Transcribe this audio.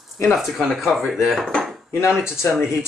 Enough to kind of cover it there. You now need to turn the heat